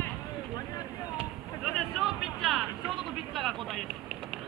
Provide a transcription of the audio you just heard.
すいません、ショートとピッチャーが交代です。